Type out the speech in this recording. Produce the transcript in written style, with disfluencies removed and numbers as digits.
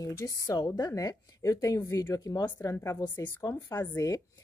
De solda, né? Eu tenho vídeo aqui mostrando para vocês como fazer.